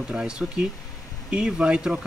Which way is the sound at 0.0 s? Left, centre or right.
Centre.